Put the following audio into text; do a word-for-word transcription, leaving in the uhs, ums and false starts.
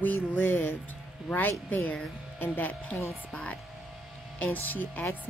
We lived right there in that pain spot. And she asked